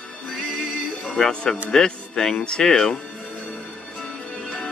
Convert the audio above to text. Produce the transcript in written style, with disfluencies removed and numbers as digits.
We also have this thing too.